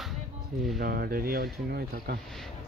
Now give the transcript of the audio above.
Sí, la galería Chino está acá.